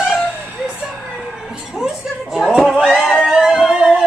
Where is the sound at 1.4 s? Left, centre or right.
Centre.